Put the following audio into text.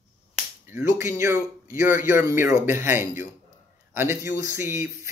Look in your mirror behind you, and if you see